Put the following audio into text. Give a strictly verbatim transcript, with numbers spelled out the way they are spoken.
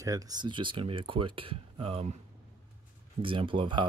Okay, this is just going to be a quick um, example of how